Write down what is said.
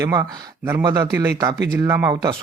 જેમાં નર્મદાથી લઈ તાપી જિલ્લામાં આવતા.